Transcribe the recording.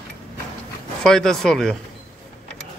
Faydası oluyor.